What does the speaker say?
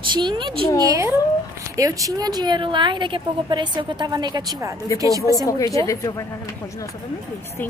Tinha dinheiro, eu tinha dinheiro lá e daqui a pouco apareceu que eu tava negativada. Eu fiquei, tipo assim, qualquer dia desse eu vou entrar na minha conta de novo só pra me ver. Se tem